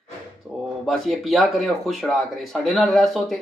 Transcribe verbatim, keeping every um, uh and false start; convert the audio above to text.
तो बस ये पिया करें और खुश रहा करें। साडे नाल रहसो ते।